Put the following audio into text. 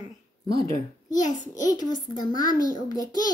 Mother. Yes, it was the mommy of the kid.